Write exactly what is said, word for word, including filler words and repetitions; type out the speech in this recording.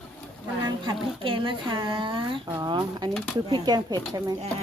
กำลังผัดพริกแกงนะคะ อ๋อ อันนี้คือพริกแกงเผ็ดใช่ไหม จ้า